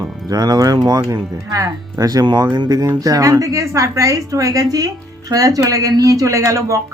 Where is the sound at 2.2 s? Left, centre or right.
Right.